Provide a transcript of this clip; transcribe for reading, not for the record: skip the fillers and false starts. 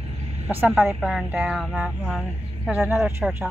Or somebody burned down that one. There's another church out.